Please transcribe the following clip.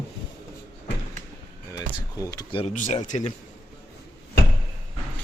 Evet, koltukları düzeltelim.